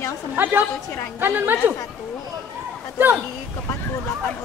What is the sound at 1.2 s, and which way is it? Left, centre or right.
Chatter, right.